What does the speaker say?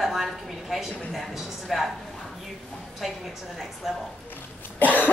That line of communication with them. It's just about you taking it to the next level.